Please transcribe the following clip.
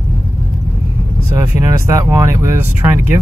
So if you notice that one, it was trying to give